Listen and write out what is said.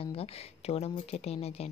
చూడముచ్చటైన జంట.